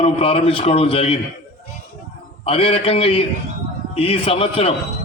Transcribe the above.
ప్రారంభించుకోవడం జరిగింది. అదే రకంగా ఈ సంవత్సరం.